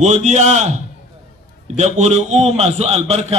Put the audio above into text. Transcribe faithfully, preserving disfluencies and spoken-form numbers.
Godiya da ƙuri'u masu albarka.